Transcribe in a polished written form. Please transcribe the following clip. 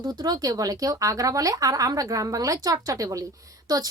ধুতরো কেউ বলে, কেউ আগরা বলে, আর আমরা গ্রাম বাংলায় চটচটে বলি। তো।